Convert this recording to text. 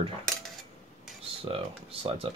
So slides up.